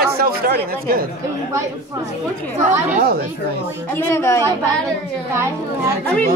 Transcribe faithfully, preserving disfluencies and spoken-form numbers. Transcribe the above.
Self-starting, that's good. It was right in front. So I was Oh, that's nice. And then the guy who had I mean.